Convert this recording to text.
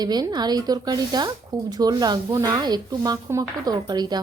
দেবেন। আর এই তরকারিটা খুব ঝোল রাখবো না, একটু মাখো মাখো তরকারিটা।